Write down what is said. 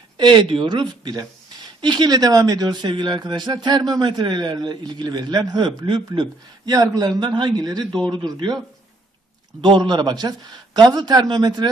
E diyoruz 1'e. 2 ile devam ediyoruz sevgili arkadaşlar. Termometrelerle ilgili verilen höp, lüp, lüp yargılarından hangileri doğrudur diyor. Doğrulara bakacağız. Gazlı termometre.